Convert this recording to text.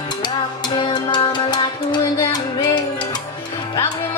Rock me, mama, like the wind and the rain. Rock me.